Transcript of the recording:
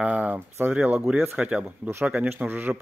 Созрел огурец хотя бы. Душа, конечно, уже.